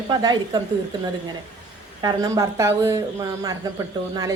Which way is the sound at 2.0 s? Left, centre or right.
Centre.